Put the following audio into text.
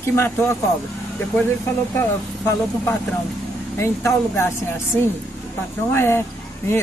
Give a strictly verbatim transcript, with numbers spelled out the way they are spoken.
Que matou a cobra. Depois ele falou pra, falou com o patrão, em tal lugar assim, assim, o patrão é.